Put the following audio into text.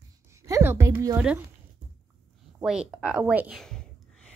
Hello, Baby Yoda. Wait, wait.